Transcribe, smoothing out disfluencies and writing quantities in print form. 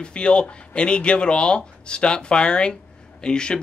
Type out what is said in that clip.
Feel any give at all, stop firing, and you should